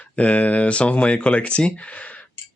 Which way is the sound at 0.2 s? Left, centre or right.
Left.